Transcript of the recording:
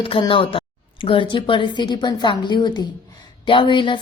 खन्ना होता. घरची परिस्थिती पण चांगली होती. त्यावेळेला.